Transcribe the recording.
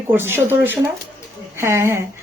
করছে 1700 না? হ্যাঁ হ্যাঁ।